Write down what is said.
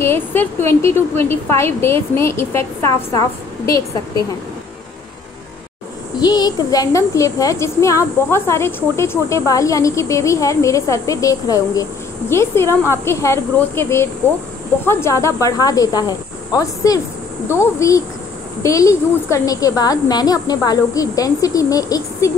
सिर्फ 20 to 25 days में effect साफ साफ देख सकते हैं। ये एक रैंडम क्लिप है जिसमें आप बहुत सारे छोटे छोटे बाल यानी कि बेबी हेयर मेरे सर पे देख रहे होंगे। ये सीरम आपके हेयर ग्रोथ के रेट को बहुत ज़्यादा बढ़ा देता है और सिर्फ 2 week daily use करने के बाद मैंने अपने बालों की डेंसिटी में एक।